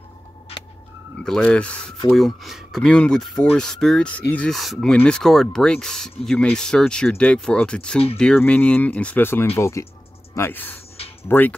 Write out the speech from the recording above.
Glass foil. Commune with Forest Spirits, Aegis. When this card breaks, you may search your deck for up to 2 deer minion and special invoke it. Nice. Break.